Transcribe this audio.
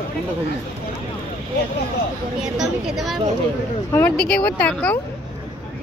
এত আমি খেতে পারবো? আমার দিকে একবার তাকাও।